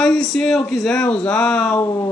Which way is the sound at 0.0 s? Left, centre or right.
Centre.